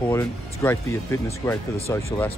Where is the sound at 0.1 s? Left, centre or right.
Centre.